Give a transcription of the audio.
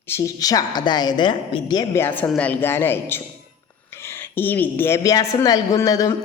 ശിക്ഷ, അതായത് വിദ്യാഭ്യാസം നൽകാൻ അയച്ചു. ഈ വിദ്യാഭ്യാസം നൽകുന്നതും